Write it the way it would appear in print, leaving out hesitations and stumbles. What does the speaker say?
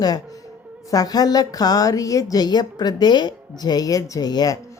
சகல காரிய ஜெயப்பிரதே ஜெய ஜெய.